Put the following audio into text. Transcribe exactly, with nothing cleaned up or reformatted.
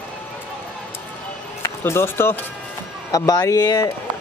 तो दोस्तों अब बारी है।